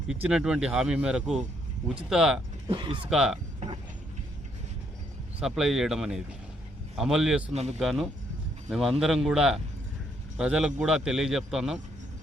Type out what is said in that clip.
ఇచ్చినటువంటి హామీ మేరకు ఉచిత ఇసుక సప్లై చేయడం అనేది అమలు చేస్తున్నందుకు గాను మేమందరం కూడా ప్రజలకు కూడా తెలియజెప్తున్నాం.